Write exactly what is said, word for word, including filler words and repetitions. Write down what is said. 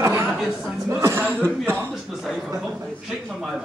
Jetzt, jetzt muss es halt irgendwie anders noch sein. Komm, schick mir mal.